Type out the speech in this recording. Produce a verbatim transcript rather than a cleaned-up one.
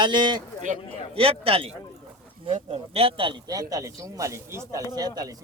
ચાલીસ, એકતાલીસ, બેતાલીસ, તેતાલીસ, ચુમ્માલીસ, પિસ્તાલીસ, છેતાલીસ.